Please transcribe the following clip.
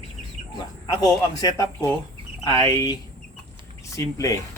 Diba? Ako, ang setup ko ay simple.